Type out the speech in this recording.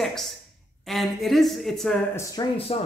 And it's a strange song.